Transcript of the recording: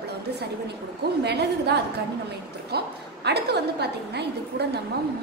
வந்து சரி பண்ணி கொடுக்கும். மிளகு தான் அதுக்காண்டி நம்ம எடுத்திருக்கோம். அடுத்து வந்து பார்த்திங்கன்னா இது கூட நம்ம